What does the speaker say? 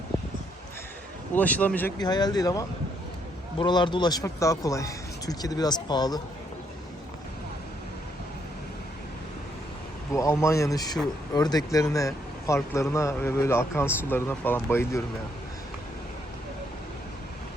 Ulaşılamayacak bir hayal değil ama buralarda ulaşmak daha kolay. Türkiye'de biraz pahalı. Bu Almanya'nın şu ördeklerine, parklarına ve böyle akan sularına falan bayılıyorum ya.